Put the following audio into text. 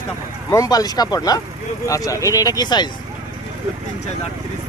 মোম পালিশ কাপড় না? আচ্ছা, এটা কি সাইজ? 3 সাইজ, 38।